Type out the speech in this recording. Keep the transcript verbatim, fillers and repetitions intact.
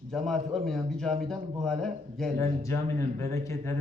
Cemaati olmayan bir camiden bu hale geldi. Yani caminin bereketleri.